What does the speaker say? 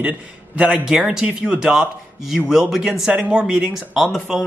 That I guarantee if you adopt, you will begin setting more meetings on the phone.